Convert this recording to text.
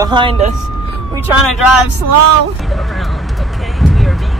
Behind us. We trying to drive slow. Around, okay? We are being